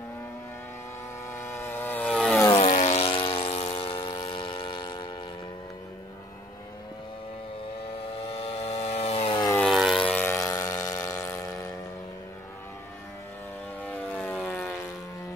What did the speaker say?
(no speech)